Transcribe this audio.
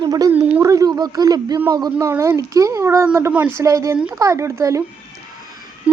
ഇവിടെ 100 രൂപക്ക് ലഭ്യമാകുന്നതാണ് എനിക്ക് ഇവിടെ നിന്നിട്ട് മനസ്സിലായത്. എന്ത് കാര്യം എടുത്താലും.